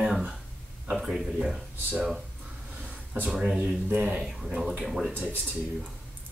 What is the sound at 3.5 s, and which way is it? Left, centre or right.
Speech, right.